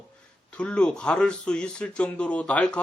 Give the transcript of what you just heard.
둘로 가를 수 있을 정도로.